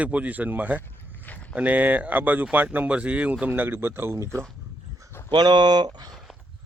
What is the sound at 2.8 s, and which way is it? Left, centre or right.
Speech, right.